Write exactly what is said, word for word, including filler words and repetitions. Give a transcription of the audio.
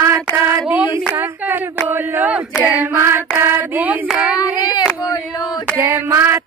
माता दी। कर बोलो जय माता दी, सारे बोलो जय माता।